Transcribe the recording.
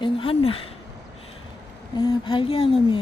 얘는 환라. 발기한 놈이에요.